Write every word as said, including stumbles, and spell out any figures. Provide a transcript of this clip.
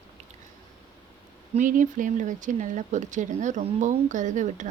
Medium ஃப்ளேமில் வச்சு நல்லா பொரிச்சிடுங்க. ரொம்பவும் கருக விட்டுற.